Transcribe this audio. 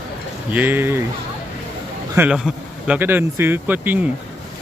เย้ เราก็เดินซื้อกล้วยปิ้ง